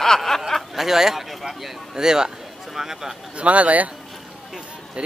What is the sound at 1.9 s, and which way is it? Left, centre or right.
Speech, right.